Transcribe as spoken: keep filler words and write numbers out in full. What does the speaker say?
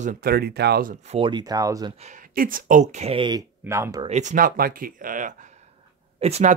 thirty thousand, forty thousand. It's okay number. It's not like, uh, it's not.